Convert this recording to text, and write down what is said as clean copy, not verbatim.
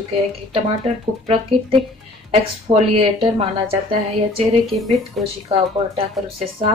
चुके हैं कि टमाटर को प्राकृतिक एक्सफोलिएटर माना जाता है। यह चेहरे की मृत कोशिकाओं को हटाकर उसे साफ